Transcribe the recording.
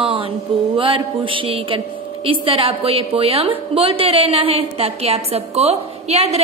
Poor pussycat. इस तरह आपको ये पोयम बोलते रहना है ताकि आप सबको याद रहे।